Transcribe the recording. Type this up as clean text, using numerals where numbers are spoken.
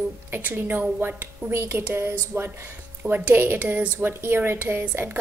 actually know what week it is, what day it is, what year it is, and